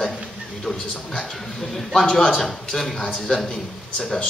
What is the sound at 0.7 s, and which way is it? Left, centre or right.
Speech, centre.